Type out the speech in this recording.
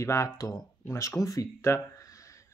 Arrivato una sconfitta.